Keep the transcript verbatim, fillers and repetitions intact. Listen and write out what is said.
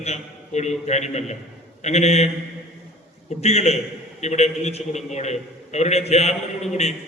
ഒരു കാര്യമല്ല. അങ്ങനെ കുട്ടികൾ ഇവിടെ ഒന്നിച്ചു കൂടുമ്പോൾ അവരുടെ അധ്യാപകരോടുകൂടി.